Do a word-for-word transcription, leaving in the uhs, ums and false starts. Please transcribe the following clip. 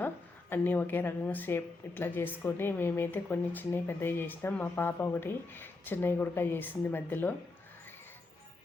అన్నీ ఒకే రకంగా షేప్ ఇట్లా చేసుకొని మేమైతే కొన్ని చిన్నవి పెద్దవి చేసినాం. మా పాప ఒకటి చిన్నవి కూడా చేసింది మధ్యలో.